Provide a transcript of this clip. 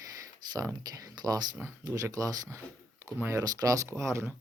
Самки. Класно, дуже класно. Таку має розкраску гарну.